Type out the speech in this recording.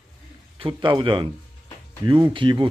2000. You give.